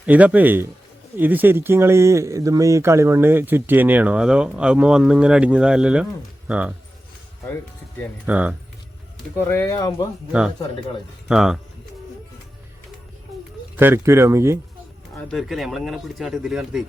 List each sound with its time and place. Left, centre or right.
0.0 s speech: centre
8.3 s speech: centre
9.1 s speech: centre
11.3 s speech: centre
13.7 s speech: centre
15.1 s speech: centre